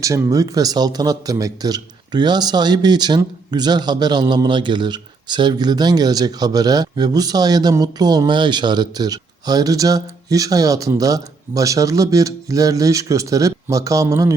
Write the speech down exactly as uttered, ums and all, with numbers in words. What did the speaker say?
İçin mülk ve saltanat demektir. Rüya sahibi için güzel haber anlamına gelir. Sevgiliden gelecek habere ve bu sayede mutlu olmaya işarettir. Ayrıca iş hayatında başarılı bir ilerleyiş gösterip makamının